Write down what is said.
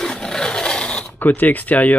Côté extérieur.